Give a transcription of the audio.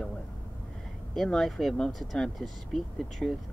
With. In life, we have moments of time to speak the truth.